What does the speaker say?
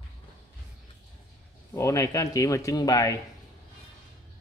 Bộ này các anh chị mà trưng bày.